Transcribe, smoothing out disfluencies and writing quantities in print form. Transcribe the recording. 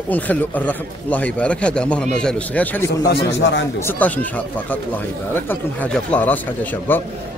ونخلوا الرقم. الله يبارك. هذا مهره مازال صغير، شحال يكون؟ 16 شهر عنده. 16 شهر فقط. الله يبارك. قال لكم حاجة في la race، حاجة شابه.